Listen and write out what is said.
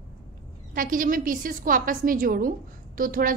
ताकि जब मैं पीसेस को आपस में जोड़ूं तो थोड़ा।